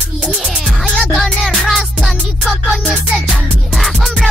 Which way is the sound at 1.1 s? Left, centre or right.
Centre.